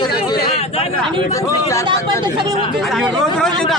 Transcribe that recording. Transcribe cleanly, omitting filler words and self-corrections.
आणि रोज रोज.